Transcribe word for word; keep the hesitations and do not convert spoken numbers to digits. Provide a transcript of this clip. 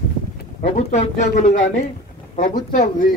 ప్రభుత్వ ఉద్యోగులు కానీ ప్రభుత్వ.